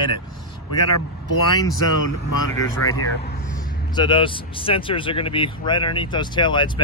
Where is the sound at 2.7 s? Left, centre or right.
Centre.